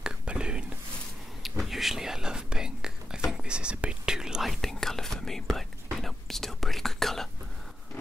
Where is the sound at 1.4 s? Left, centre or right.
Centre.